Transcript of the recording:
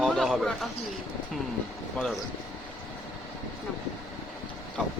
খাওয়া দাওয়া হবে। মজা হবে। খাও।